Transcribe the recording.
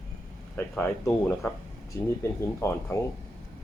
คล้ายๆตู้นะครับ ชิ้นนี้เป็นหินอ่อนทั้ง